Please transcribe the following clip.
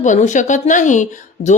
बनू शकत नाही. जो.